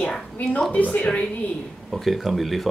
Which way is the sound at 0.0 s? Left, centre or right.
Left.